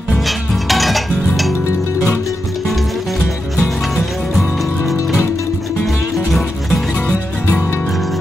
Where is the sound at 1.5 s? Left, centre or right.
Left.